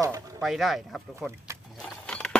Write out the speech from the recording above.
ไปได้นะครับทุกคนนะครับ